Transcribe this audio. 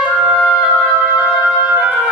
(no speech)